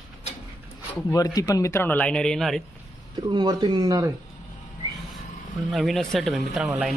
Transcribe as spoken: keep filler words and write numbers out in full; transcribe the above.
वरती पण मित्रांनो लायनर येणार आहेत. तिकडून वरती निघणार आहे. नवीनच सेट आहे मित्रांनो लायनर.